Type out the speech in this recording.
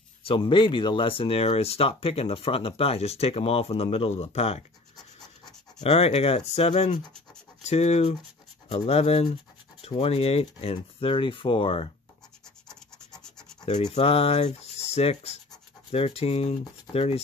So maybe the lesson there is stop picking the front and the back. Just take them all from the middle of the pack. All right, I got 7, 2, 11, 28, and 34. 35, 6, 13, 36.